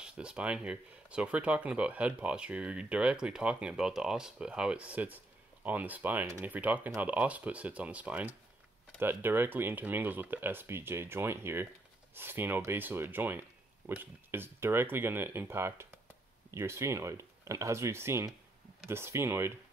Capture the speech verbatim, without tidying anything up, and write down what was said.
The spine here. So if we're talking about head posture, you're directly talking about the occiput, how it sits on the spine. And if you're talking how the occiput sits on the spine, that directly intermingles with the S B J joint here, sphenobasilar joint, which is directly gonna impact your sphenoid. And as we've seen, the sphenoid